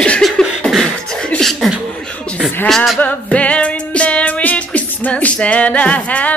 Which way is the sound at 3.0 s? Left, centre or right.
Left.